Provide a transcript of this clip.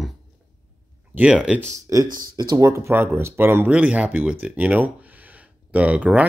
Yeah, it's a work in progress, but I'm really happy with it. You know, the garage.